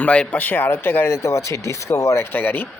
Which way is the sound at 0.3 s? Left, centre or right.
Left.